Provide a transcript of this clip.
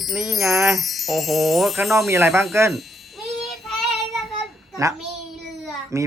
นี่ไง โอ้โห ข้างนอกมีอะไรบ้างเกิ้ล มีแพแล้วก็ นะ มีเรือ มี